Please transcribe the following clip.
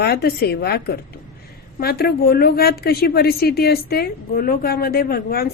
सेवा करतो. मात्र गोलोकात कशी परिस्थिती असते? गोलोकामध्ये भगवान.